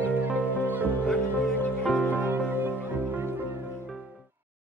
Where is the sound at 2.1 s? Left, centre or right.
Right.